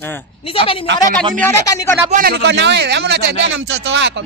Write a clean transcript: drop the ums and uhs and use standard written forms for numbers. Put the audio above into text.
Niseme nimeoleka, nimeoleka, niko na bwana, niko na wewe, ama unatembea na mtoto wako?